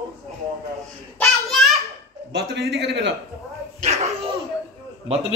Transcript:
बदतमीजी नहीं करनी बेटा, बदतमीजी।